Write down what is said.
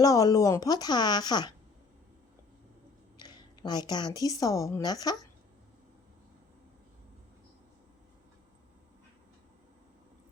หล่อหลวงพ่อทาค่ะ รายการที่2นะคะ